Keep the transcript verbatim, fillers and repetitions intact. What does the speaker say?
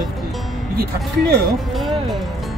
이게 다 틀려요. 네.